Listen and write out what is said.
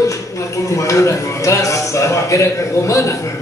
Hoje, com arquitetura clássica greco-romana.